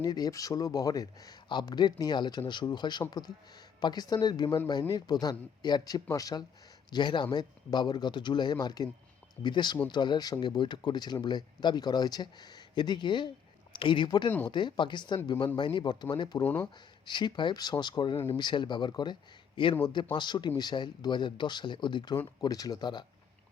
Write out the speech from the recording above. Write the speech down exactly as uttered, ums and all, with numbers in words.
F ষোলো বহরের upgrade নিয়ে আলোচনা শুরু হয় সম্প্রতি। পাকিস্তানের বিমান বাহিনীর প্রধান air chief marshal Zaheer Ahmed Babar গত জুলাইয়ে মার্কিন বিদেশ মন্ত্রণালয়ের সঙ্গে বৈঠক করেছিলেন বলে দাবি করা হয়েছে। এদিকে এই রিপোর্টের মতে, পাকিস্তান বিমান বাহিনী বর্তমানে পুরনো সি ফাইভ সংস্করণের মিসাইল ব্যবহার করে। এর মধ্যে পাঁচশোটি মিসাইল দু হাজার দশ সালে অধিগ্রহণ করেছিল তারা।